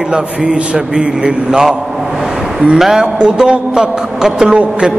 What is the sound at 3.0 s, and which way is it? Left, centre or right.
A man's voice, right.